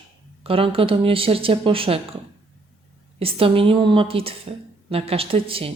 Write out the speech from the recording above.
Koronkę do miłosierdzia Bożego. Jest to minimum modlitwy na każdy dzień.